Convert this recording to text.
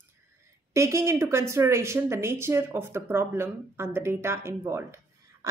Taking into consideration the nature of the problem and the data involved.